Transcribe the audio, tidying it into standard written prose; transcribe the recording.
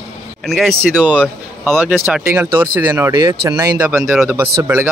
And guys, ಇದು ಅವಾಗಲೇ ಸ್ಟಾರ್ಟಿಂಗಲ್ಲಿ ತೋರಿಸಿದೆ ನೋಡಿ, ಚೆನ್ನೈಯಿಂದ ಬಂದಿರೋದು ಬಸ್ಸು.